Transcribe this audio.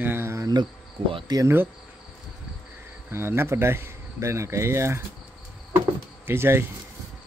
Nực của tia nước nắp vào đây. Đây là cái dây.